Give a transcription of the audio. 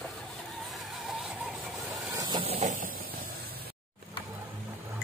(no speech)